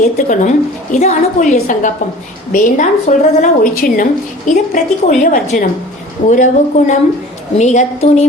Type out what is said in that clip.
ஏற்றுக்கணும், இது அனுகூல்ய சங்கல்பம். வேண்டான்னு சொல்றதெல்லாம் ஒழிச்சிடணும், இது பிரதிகூல்ய வர்ஜனம். உறவு குணம் மிக துணி.